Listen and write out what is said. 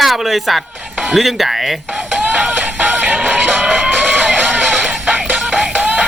ไปเลยสัตว์ หรือยังไง